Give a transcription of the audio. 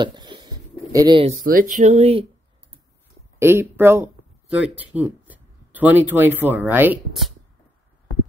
It is literally April 13th, 2024, right?